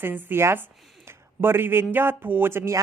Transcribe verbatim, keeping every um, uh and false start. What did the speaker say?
เซลเซียส บริเวณยอดภูจะมี